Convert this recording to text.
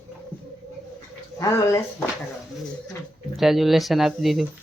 હાલો, lesson કરવા, બીજું શું? જાજુ લેસન આપી દીધું.